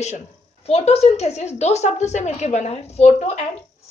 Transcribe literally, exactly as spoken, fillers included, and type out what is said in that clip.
Photosynthesis दो शब्द से मिलकर बना है, फोटो एंड।